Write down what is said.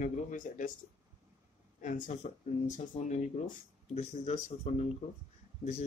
Group is attached and sulfonyl group. This is the sulfonyl group. This is